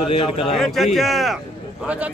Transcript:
Rate करा।